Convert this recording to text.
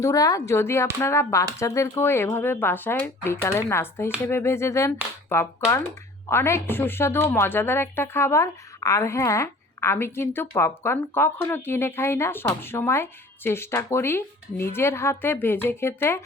বন্ধুরা, যদি আপনারা বাচ্চাদেরকেও এভাবে বাসায় বিকালের নাস্তা হিসেবে ভেজে দেন পপকর্ন, অনেক সুস্বাদু ও মজাদার একটা খাবার। আর হ্যাঁ, আমি কিন্তু পপকর্ন কখনো কিনে খাই না, সবসময় চেষ্টা করি নিজের হাতে ভেজে খেতে।